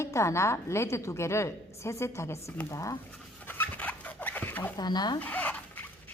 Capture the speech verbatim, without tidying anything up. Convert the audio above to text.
화이트 하나, 레드 두 개를 세 세트 하겠습니다. 화이트 하나,